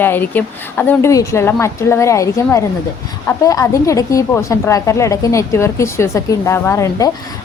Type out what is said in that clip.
ആയിരിക്കും. അതുകൊണ്ട് വീട്ടിലുള്ള മറ്റുള്ളവരായിരിക്കും വരുന്നത്. അപ്പോൾ അതിന്റെ ഇടയ്ക്ക് ഈ പോഷൻ ട്രാക്കറിൽ ഇടയ്ക്ക് നെറ്റ്വർക്ക് ഇഷ്യൂസൊക്കെ ഉണ്ടാവാറുണ്ട്.